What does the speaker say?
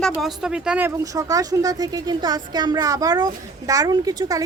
বস্ত্রবিতান এবং সকাল সন্ধ্যা থেকে কিন্তু আজকে আমরা আবারও দারুণ কিছু।